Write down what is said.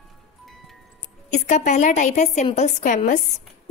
इसका पहला टाइप है सिंपल स्क्वैमस।